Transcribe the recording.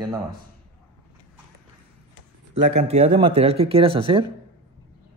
Nada más. La cantidad de material que quieras hacer.